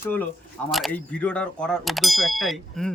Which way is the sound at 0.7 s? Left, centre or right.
Centre.